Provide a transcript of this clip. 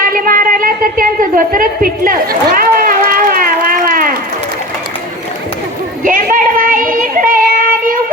आले मारायला तर त्यांचं धोतरच फिटलं. वा वा वा वा वा वा. घेंबडबाई, इकडे या आणि.